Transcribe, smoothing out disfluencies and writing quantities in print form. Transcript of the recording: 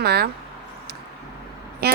Yang